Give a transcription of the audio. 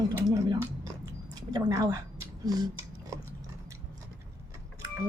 สองหน่วยพี่น้อง มันจะบักนาวอ่ะ